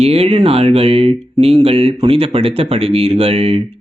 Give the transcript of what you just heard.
7 நாள்கள் நீங்கள் புனிதப்படுத்தப்படுவீர்கள்.